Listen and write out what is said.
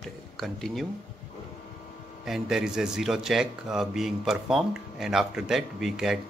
Continue, and there is a zero check being performed, and after that we get